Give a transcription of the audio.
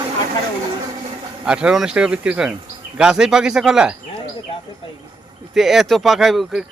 18-19 টাকা বিক্রি করেন। গাছেই পাকিছে কলা? তে এত পাকায়।